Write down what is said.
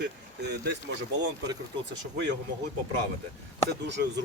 Десь може балон перекрутився, щоб ви його могли поправити. Це дуже зручно.